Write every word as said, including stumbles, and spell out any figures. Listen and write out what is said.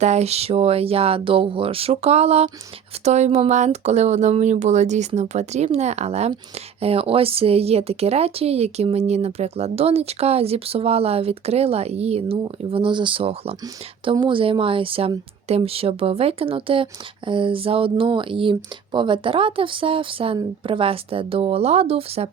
Те, що я довго шукала в той момент, коли воно мені було дійсно потрібне, але ось є такі речі, які мені, наприклад, донечка зіпсувала, відкрила і, ну, і воно засохло. Тому займаюся тим, щоб викинути, заодно і повитирати все, все привести до ладу, все.